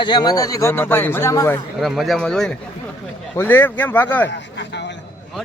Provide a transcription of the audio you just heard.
જય માતાજી ગૌતમભાઈ, મજામાં? અરે મજામાં જ હોય ને. કુલદીપ, કેમ ભાગર?